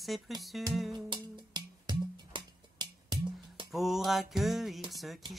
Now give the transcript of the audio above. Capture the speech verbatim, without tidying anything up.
C'est plus sûr pour accueillir ceux qui.